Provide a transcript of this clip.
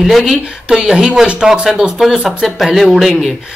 हिलेगी तो यही वो स्टॉक्स हैं दोस्तों जो सबसे पहले उड़ेंगे।